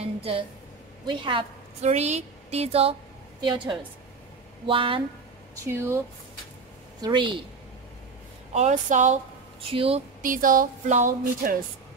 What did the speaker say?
And we have 3 diesel filters. 1, 2, 3. Also 2 diesel flowmeters.